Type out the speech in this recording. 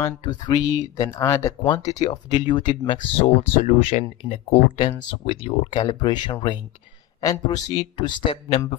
1 to 3, then add a quantity of diluted Maxsalt solution in accordance with your calibration range and proceed to step number